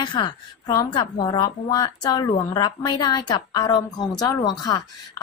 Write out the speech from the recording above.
ค่ะ พร้อมกับหัวเราะเพราะว่าเจ้าหลวงรับไม่ได้กับอารมณ์ของเจ้าหลวงค่ะ